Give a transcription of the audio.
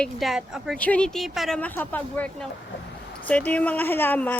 Take that opportunity para makapag-work ng. So, ito yung mga halaman.